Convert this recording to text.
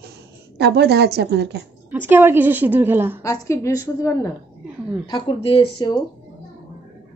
তারপরে দেখাচ্ছি আপনাদেরকে। আজকে আবার কিসের সিঁদুর খেলা? আজকে বৃহস্পতিবার না, ঠাকুর দিয়ে এসছে ও।